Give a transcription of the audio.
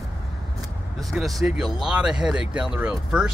This is going to save you a lot of headache down the road. First,